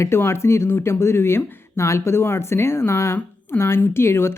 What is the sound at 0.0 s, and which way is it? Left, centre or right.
Speech, left.